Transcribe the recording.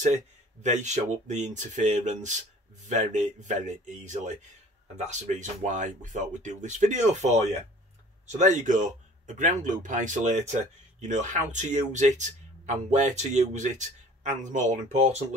They show up the interference very, very easily. And that's the reason why we thought we'd do this video for you. So there you go, a ground loop isolator. You know how to use it and where to use it, and more importantly,